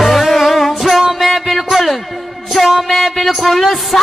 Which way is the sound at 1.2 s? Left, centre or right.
Centre.